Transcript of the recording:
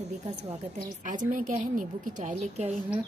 सभी का स्वागत है। आज मैं क्या है नींबू की चाय लेके आई हूँ।